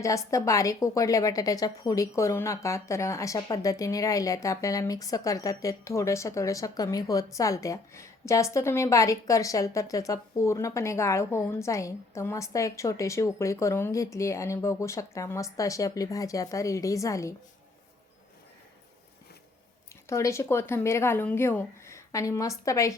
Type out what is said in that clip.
जास्त बारीक उकडल्या बटाट्याच्या फोडी करू नका, तर अशा पद्धतीने राहिल्या तर आपल्याला मिक्स करतात ते थोड्याशा थोड्याशा कमी होत चालत्या. जास्त तुम्ही बारीक करशाल तर त्याचा पूर्णपणे गाळ होऊन जाईल. तर मस्त एक छोटीशी उकळी करून घेतली आणि बघू शकता मस्त अशी आपली भाजी आता रेडी झाली. थोडीशी कोथिंबीर घालून घेऊ आणि मस्तपैकी.